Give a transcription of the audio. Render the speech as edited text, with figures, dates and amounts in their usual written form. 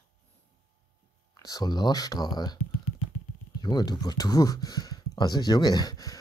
Solarstrahl. Junge, du. Also Junge.